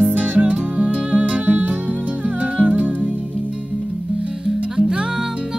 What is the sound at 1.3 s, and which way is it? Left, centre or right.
Music, right.